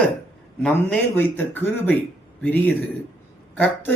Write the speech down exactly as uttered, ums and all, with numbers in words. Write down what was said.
நம்மேல் வைத்த கிருபை பெரியது. கர்த்தர்.